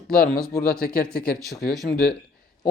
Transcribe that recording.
Kutularımız burada teker teker çıkıyor. Şimdi.